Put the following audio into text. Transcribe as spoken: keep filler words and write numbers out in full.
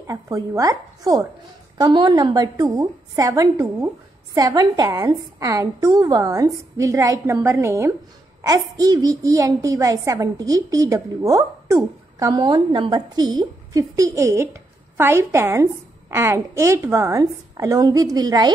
F O U R four. Come on number two, seven two, seven tens and two ones. We'll write number name S E V E N T Y seventy T W O two. Come on number three, fifty-eight, five tens and eight ones. Along with we'll write.